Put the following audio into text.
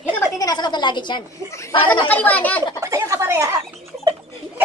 Yun ang matindi, nasa loob ng luggage yan. Para Para ng kaliwanag. Ito yung kapareha.